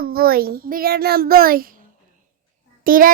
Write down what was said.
92, 92।